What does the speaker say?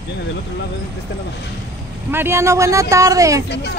Viene del otro lado, de este lado. Mariano, buena tarde.